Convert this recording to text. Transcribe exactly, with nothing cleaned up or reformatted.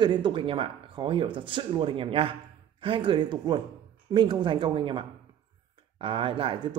Liên tục anh em ạ, khó hiểu thật sự luôn anh em nhá. Hai cửa liên tục luôn, mình không thành công anh em ạ. Đấy, lại tiếp tục.